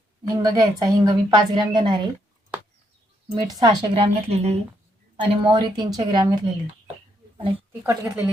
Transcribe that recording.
हिंग घ्यायचा, हिंग मी 5 ग्रॅम घेणार आहे. मीठ 600 ग्रॅम घेतलेले आहे आणि मोहरी 300 ग्रॅम घेतलेली आणि तिखट घेतलेली.